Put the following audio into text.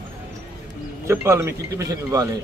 చెప్పాలి, మీకు ఇంటిమేషన్ ఇవ్వాలి.